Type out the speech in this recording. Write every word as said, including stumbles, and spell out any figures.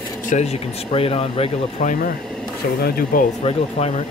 It says you can spray it on regular primer. So we're gonna do both, regular primer.